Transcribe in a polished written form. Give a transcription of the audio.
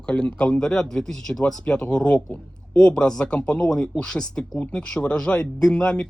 календаря 2025 року. Образ закомпонований у шестикутник, що виражає динаміку.